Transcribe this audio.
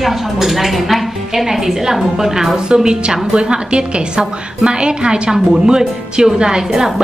Trong buổi live ngày hôm nay, em này thì sẽ là một con áo sơ mi trắng với họa tiết kẻ sọc, mã S240, chiều dài sẽ là